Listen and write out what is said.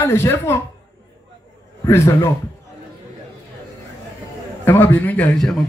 A lè ṣe é fún ọ. Praise the Lord. Ẹ má bínú jàre, iṣẹ́ mọ́.